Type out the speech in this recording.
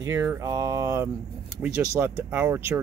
Here, we just left our church.